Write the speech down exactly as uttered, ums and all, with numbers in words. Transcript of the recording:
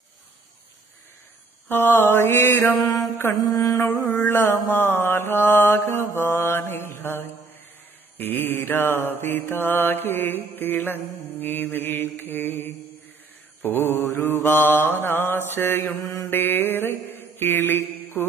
ആയിരം കണ്ണുള്ള മാലാകവാനിലായി ഈരാവിതാകെ തിളങ്ങി നിൽക്കേ പോരുവാനാശയുണ്ടേറെ കിളിക്കൂ.